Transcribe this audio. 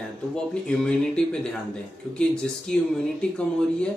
तो वो अपनी इम्यूनिटी पे ध्यान दें, क्योंकि जिसकी इम्यूनिटी कम हो रही है।